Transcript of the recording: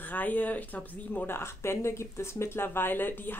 Reihe, ich glaube 7 oder 8 Bände gibt es mittlerweile, die